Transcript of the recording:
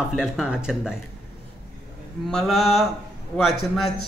आपल्याला छंद आहे? मला वाचनाची.